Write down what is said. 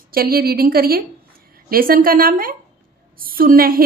चलिए रीडिंग करिए। लेसन का नाम है सुनहरी।